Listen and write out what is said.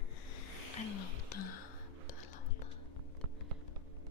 I love that. I love that.